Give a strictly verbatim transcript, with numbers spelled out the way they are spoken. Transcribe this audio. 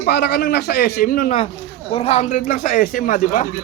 Para ka nang nasa S M nun ah. four hundred lang sa S M ah, di ba?